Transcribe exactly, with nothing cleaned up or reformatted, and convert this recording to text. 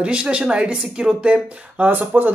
Registration I D ಸಿಕ್ಕಿರುತ್ತೆ. Suppose.